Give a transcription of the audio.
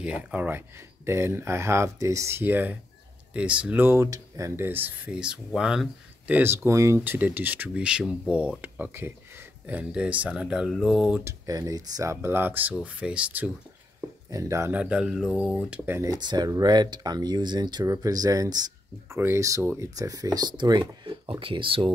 Here. All right, then I have this here, this load, and this phase one. This going to the distribution board. Okay, and there's another load, and it's a black, so phase two, and another load, and it's a red I'm using to represent gray, so it's a phase three. Okay, so